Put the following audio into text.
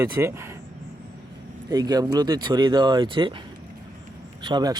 হয়েছে, এই গ্যাপগুলোতে ছড়িয়ে দেওয়া হয়েছে সব।